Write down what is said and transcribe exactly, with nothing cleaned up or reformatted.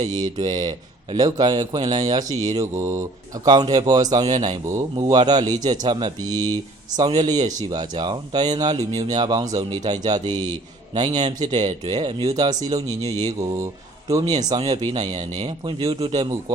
ရေးအတွက်အလုပ်အကိုင်အခွင့်အလမ်းရရှိရေးတို့ကိုအကောင်အထည်ဖော်ဆောင်ရွက်နိုင်ဖို့မူဝါဒလေးချက်ချမှတ်ပြီးဆောင်ရွက်လျက်ရှိပါကြောင်းတိုင်းရင်းသားလူမျိုးများပေါင်းစုံနေထိုင်ကြသည့်နိုင်ငံဖြစ်တဲ့အတွက်အမျိုးသားစည်းလုံးညီညွတ်ရေးကိုတိုးမြင့်ဆောင်ရွက်ပေးနိုင်ရန်နှင့်ဖွံ့ဖြိုးတိုးတက်မှု။